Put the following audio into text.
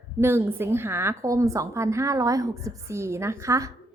1 สิงหาคม 2564 นะคะ